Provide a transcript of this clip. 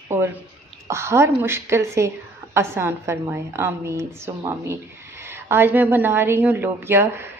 और हर मुश्किल से आसान फरमाए। आमीन सुम्मा आमीन। आज मैं बना रही हूँ लोबिया।